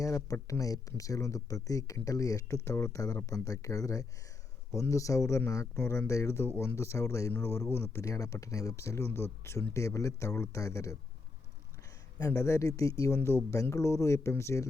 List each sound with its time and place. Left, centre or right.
0.0 s speech: left
12.2 s speech: left